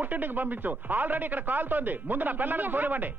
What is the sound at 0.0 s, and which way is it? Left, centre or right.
Speech, right.